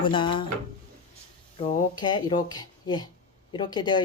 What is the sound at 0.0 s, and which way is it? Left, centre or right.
Speech, centre.